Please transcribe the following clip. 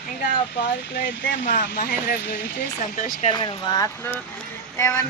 ఇంకా పార్క్లో అయితే మా మహేంద్ర గురించి సంతోషకరమైన మాటలు ఏమన్నా.